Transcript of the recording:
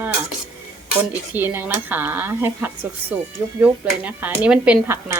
คนอีกทีนึงนะคะ ให้ผักสุกๆ ยุบๆเลยนะคะ นี่มันเป็นผักน้